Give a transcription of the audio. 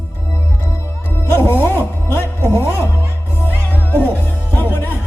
โอ้โห เฮ้ย โอ้โห โอ้โห ชอบคนนะ